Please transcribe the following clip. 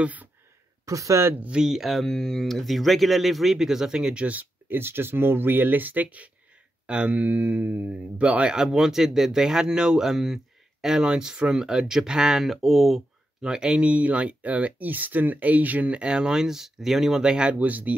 Have preferred the regular livery because I think it's just more realistic. But I wanted that they had no airlines from Japan or like any like Eastern Asian airlines. The only one they had was the